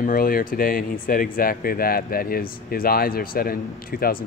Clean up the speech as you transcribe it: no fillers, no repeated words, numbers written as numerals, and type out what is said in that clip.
Earlier today, and he said exactly that, that his eyes are set in 2000.